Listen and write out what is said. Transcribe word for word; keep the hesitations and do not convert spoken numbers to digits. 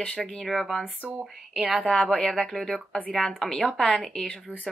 Regényről van szó, én általában érdeklődök az iránt, ami japán, és a.